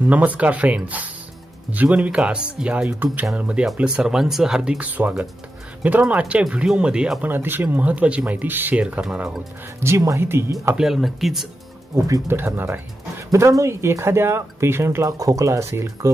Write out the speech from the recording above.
नमस्कार फ्रेंड्स, जीवन विकास या यूट्यूब चॅनलमध्ये आपलं सर्वांचं हार्दिक स्वागत. मित्रांनो, आजच्या व्हिडिओमध्ये आपण अतिशय महत्त्वाची माहिती शेअर करणार आहोत, जी माहिती आपल्याला नक्कीच उपयुक्त ठरणार आहे. मित्रांनो, एखाद्या पेशंटला खोकला असेल, कफ